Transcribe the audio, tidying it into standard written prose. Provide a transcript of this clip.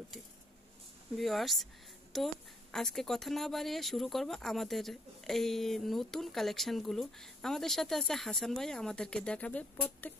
Viewers, তো আজকে কথা না বাড়িয়ে শুরু করব আমাদের এই নতুন কালেকশনগুলো। আমাদের সাথে আছে হাসান ভাই, আমাদেরকে দেখাবে প্রত্যেক।